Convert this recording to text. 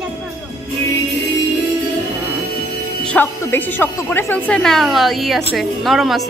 শক্ত, বেশি শক্ত করে ফেলছে না ই আছে, নরম আছে?